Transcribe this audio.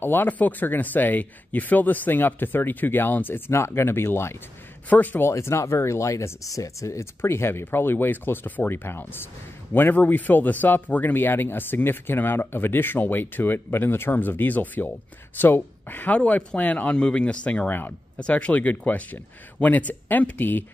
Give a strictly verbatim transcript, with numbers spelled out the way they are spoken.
A lot of folks are gonna say, you fill this thing up to thirty-two gallons, it's not gonna be light. First of all, it's not very light as it sits. It's pretty heavy. It probably weighs close to forty pounds. Whenever we fill this up, we're gonna be adding a significant amount of additional weight to it, but in the terms of diesel fuel. So how do I plan on moving this thing around? That's actually a good question. When it's empty,